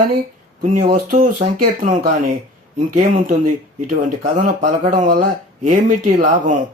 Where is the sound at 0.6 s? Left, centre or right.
Right.